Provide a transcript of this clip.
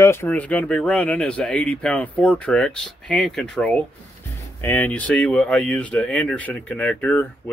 Customer is going to be running is an 80-pound Fortrex hand control, and you see I used an Anderson connector